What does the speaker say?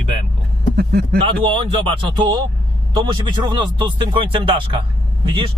BM-ką. Ta dłoń, zobacz, o tu, to musi być równo tu z tym końcem daszka. Widzisz?